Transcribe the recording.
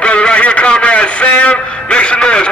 Brother right here, Comrade Sam. Make some noise.